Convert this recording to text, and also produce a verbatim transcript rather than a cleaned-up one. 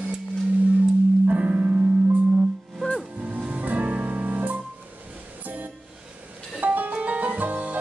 Woo.